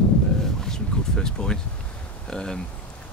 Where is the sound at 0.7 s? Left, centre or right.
Centre.